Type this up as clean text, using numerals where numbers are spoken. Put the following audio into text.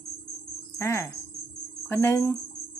ข้อหนึ่ง